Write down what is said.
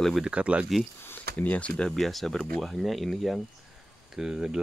Lebih dekat lagi, ini yang sudah biasa berbuahnya, ini yang ke-8.